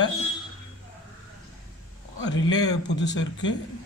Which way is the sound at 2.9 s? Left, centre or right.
Left.